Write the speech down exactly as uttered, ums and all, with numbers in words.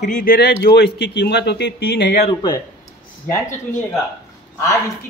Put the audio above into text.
Free दे रहे हैं, जो इसकी कीमत होती है तीन हजार रुपये। ध्यान से सुनिएगा, आज इसकी।